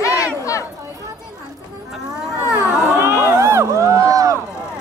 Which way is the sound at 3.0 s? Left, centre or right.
Right.